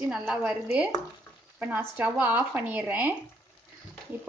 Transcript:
நல்லா வருது. இப்போ நான் ஸ்டவ்வை ஆஃப் பண்ணிடுறேன். இப்போ.